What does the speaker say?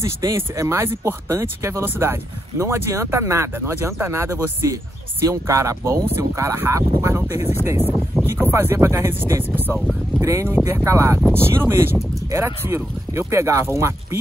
Resistência é mais importante que a velocidade. Não adianta nada, não adianta nada você ser um cara bom, ser um cara rápido, mas não ter resistência. O que que eu fazia para ganhar resistência, pessoal? Treino intercalado, tiro mesmo, era tiro. Eu pegava uma